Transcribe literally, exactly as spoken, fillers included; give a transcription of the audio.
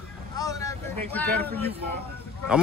That makes it better for you, man. I'm